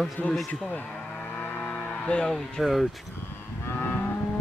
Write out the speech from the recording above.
Jsou bejčkové. To je jalovička. Jalovička.